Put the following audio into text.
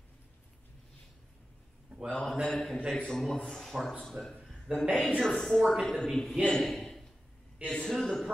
Well, and then it can take some more forks, but the major fork at the beginning is who the